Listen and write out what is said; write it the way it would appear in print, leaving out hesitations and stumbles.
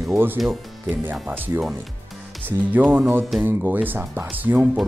Negocio que me apasione. Si yo no tengo esa pasión por